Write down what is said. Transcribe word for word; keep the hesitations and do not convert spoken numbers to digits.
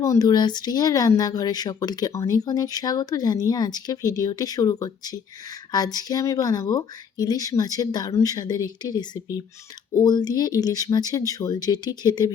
বন্ধুরা, শ্রীয়ের রান্নাঘরে সকলকে অনেক অনেক স্বাগত জানিয়ে আজকে ভিডিওটি শুরু করছি। আজকে আমি বানাবো ইলিশ মাছের দারুণ স্বাদের একটি রেসিপি, ওল দিয়ে ইলিশ মাছের ঝোল, যেটি খেতে।